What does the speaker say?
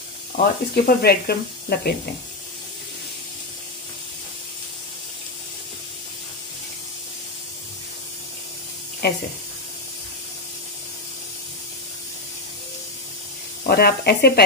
और इसके ऊपर ब्रेड क्रम्ब लपेट दें। ऐसे। और आप ऐसे।